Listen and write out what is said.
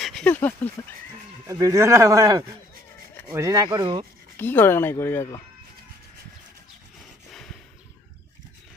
Video না ওই না করু। কি করে নাই করি আকৌ।